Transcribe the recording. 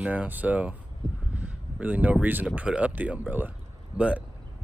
Now, so really no reason to put up the umbrella, but.